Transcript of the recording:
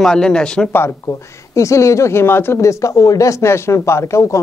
Himalayan national park को। इसीलिए जो हिमाचल प्रदेश का oldest national park है वो कौन